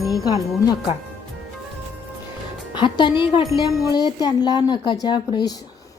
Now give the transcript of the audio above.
घालवू नका. हाताने घातल्यामुळे त्यांना नखाच्या फ्रेश.